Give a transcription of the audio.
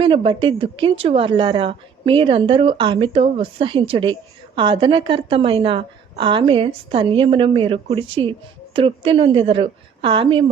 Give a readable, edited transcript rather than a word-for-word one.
ఆమెను బట్టి దుఃఖించు వారులారా, మీరందరూ ఆమెతో ఉత్సహించుడి. ఆదరణకర్తమైన ఆమె స్తన్యమును మీరు కుడిచి తృప్తి నొందెదరు. ఆమె.